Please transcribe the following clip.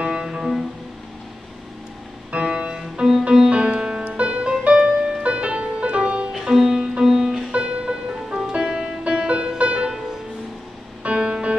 (no speech)